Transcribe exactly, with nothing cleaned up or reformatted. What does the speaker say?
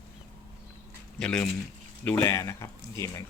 อย่าลืมดูแลนะครับบางทีมัน